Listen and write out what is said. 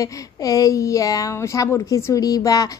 এই সাবুর খিচুড়ি বা।